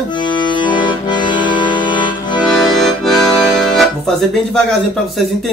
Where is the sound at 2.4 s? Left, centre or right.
Centre.